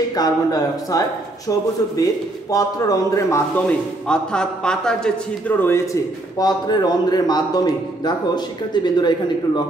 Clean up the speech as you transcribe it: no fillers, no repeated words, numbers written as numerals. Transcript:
Carbon dioxide সবুজ উদ্ভিদ পত্ররন্ধ্রের মাধ্যমে, অর্থাৎ পাতার যে ছিদ্র রয়েছে পত্রের রন্ধ্রের মাধ্যমে, দেখো শিক্ষার্থী বিন্দুরা এখানে একটু লক্ষ্য।